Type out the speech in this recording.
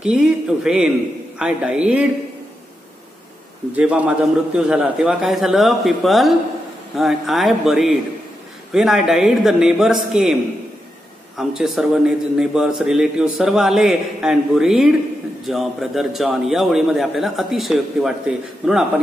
की when I died, जेव्हा माझा मृत्यू झाला तेव्हा काय झालं? People I buried. When I died, the neighbours came. आमचे सर्व नेबर्स, रिलेटिव्ह सर्व आले. And buried brother John. या ओळीमध्ये आपल्याला अतिशयोक्ती वाटते, म्हणून आपण.